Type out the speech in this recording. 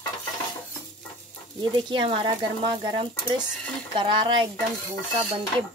ये देखिए हमारा गर्मा गर्म क्रिस्पी करारा एकदम डोसा बनके।